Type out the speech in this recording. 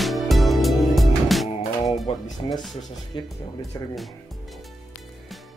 Ini mau buat bisnes susah sikit, tidak boleh cermin.